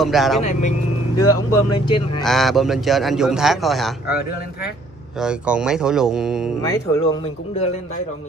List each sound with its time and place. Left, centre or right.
0.0 s a man's voice: centre
0.4 s speech: centre
1.1 s speech: left
1.7 s speech: centre
2.2 s a man's voice: centre
5.2 s a man's voice: centre
6.6 s speech: centre